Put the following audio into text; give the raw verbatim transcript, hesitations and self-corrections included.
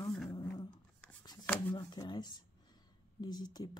Euh, si ça vous intéresse, n'hésitez pas.